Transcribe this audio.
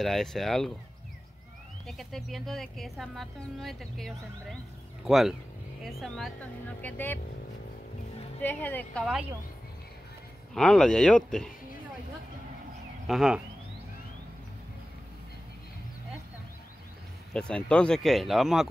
Era ese algo. Es que estoy viendo de que esa mata no es del que yo sembré. ¿Cuál? Esa mata, sino que es de deje de caballo. Ah, la de ayote. Sí, ayote. Ajá. Esta. Esa, entonces, ¿qué? La vamos a